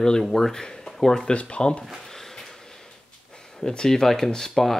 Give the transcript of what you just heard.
Really work this pump and see if I can spot